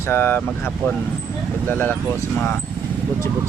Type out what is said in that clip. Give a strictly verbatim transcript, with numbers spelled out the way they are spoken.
Sa maghapon paglalako sa mga butsi-butsi.